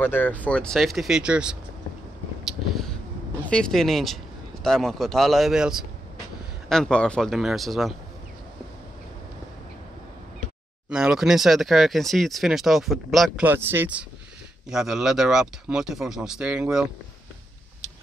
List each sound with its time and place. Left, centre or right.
0.0 s speech: centre
2.4 s a sound: centre
3.4 s speech: centre
10.9 s speech: centre